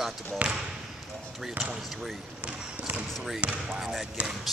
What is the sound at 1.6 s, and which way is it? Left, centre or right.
Speech, centre.